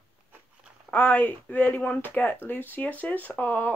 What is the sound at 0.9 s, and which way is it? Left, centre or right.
Speech, left.